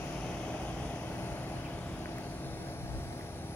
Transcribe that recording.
(no speech)